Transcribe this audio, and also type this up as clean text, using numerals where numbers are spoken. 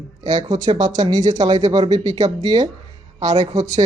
এক হচ্ছে বাচ্চা নিজে চালাইতে পারবে পিক আপ দিয়ে, আর এক হচ্ছে।